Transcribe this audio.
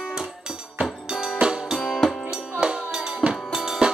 (no speech)